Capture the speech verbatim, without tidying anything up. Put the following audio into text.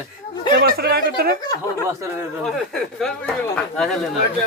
বস্তাটা বার করতে রে। বস্তাটা বের করো। আচ্ছা, লে না।